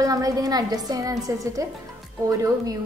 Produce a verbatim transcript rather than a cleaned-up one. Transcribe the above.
നമ്മളിതിങ്ങനെ adjust ചെയ്യുന്നതനുസരിച്ചിട്ട് ഓരോ view.